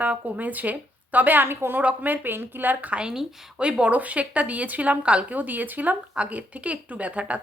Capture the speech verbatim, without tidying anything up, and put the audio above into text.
কমেছে। তবে আমি কোনো রকমের পেন কিলার খাইনি, ওই বরফ শেকটা দিয়েছিলাম, কালকেও দিয়েছিলাম, আগের থেকে একটু ব্যথাটা।